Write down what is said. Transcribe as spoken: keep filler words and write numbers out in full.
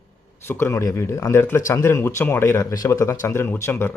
சுக்கிரனுடைய வீடு. அந்த இடத்துல சந்திரன் உச்சமும் அடைகிறார். ரிஷபத்தை தான் சந்திரன் உச்சம் பெறுறார்.